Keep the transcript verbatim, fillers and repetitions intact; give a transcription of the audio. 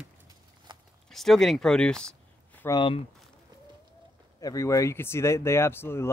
Still getting produce from everywhere. You can see they, they absolutely love.